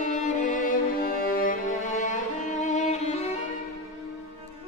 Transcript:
(no speech)